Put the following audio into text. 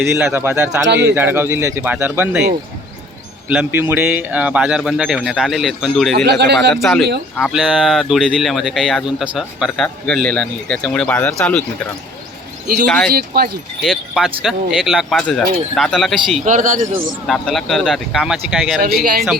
जिल्ह्याचा बाजार चालू आहे. जळगाव जिल्ह्याचे बाजार बंद आहे. हो. लंपीमुळे बाजार बंद ठेवण्यात आलेले आहेत, पण धुळे जिल्ह्याचा बाजार आपल्याकडे लंपी चालू आहे. आपल्या धुळे जिल्ह्यामध्ये काही अजून तसं प्रकार घडलेला नाही, त्याच्यामुळे बाजार चालू आहेत मित्रांनो. ही जोडीची 1.5 आहे. 1.5 का? हो. 1,05,000. हो. दाताला कशी? करदाते दोघं. दाताला करदाते. कामाची काय गॅरंटी? guarantee.